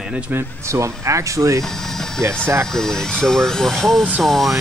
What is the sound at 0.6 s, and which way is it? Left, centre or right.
Speech, right.